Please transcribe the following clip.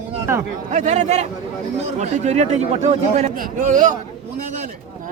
തരാം തരാം. കൊട്ട ചൊരിയട്ടെ, കൊട്ട.